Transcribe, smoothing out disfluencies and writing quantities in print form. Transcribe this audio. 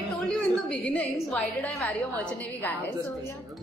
I told you in the beginning, why did I marry a merchant navy guy? So yeah.